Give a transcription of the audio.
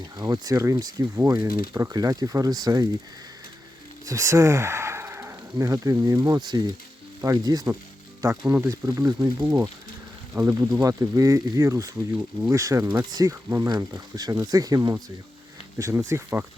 А оці римські воїни, прокляті фарисеї. Це все негативні емоції. Так, дійсно, так воно десь приблизно і було. Але будувати віру свою лише на цих моментах, лише на цих емоціях, лише на цих фактах.